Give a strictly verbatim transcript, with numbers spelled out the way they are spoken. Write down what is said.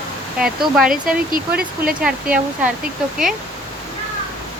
এত বারিশ, আমি কি করে স্কুলে ছাড়তে যাবো সার্থিক তোকে?